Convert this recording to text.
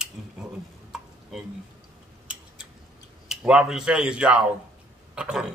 What I'm gonna say is, y'all,